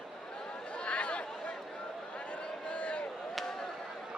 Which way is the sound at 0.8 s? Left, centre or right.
Left.